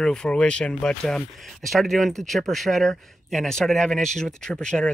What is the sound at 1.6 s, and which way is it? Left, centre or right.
Speech, centre.